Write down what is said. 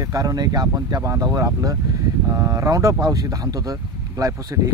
कारण आहे की आपण त्या बांधावर आपलं राऊंडअप औषध हाणतो होतं, ग्लायफोसेट.